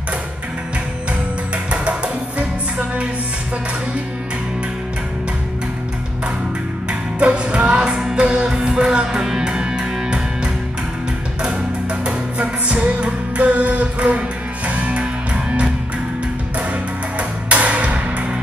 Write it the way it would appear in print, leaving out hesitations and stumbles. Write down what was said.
Die Finsternis vertrieben durch rasende Flammen, verzehrende Glut.